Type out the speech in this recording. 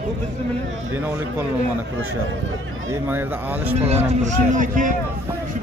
Denovlik polvon mana kurashyapti. Mana yerda Alish polvon ham kurashyapti.